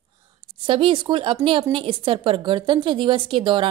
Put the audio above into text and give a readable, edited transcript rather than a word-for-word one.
सभी स्कूल अपने अपने स्तर पर गणतंत्र दिवस के दौरान।